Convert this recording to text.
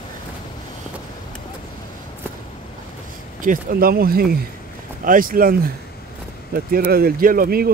Aquí andamos en Iceland, la tierra del hielo, amigos.